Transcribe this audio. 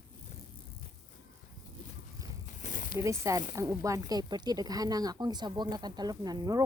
Diri sad ang uban kay perti daghana nga akong gisabuag nga kantalop na nurok.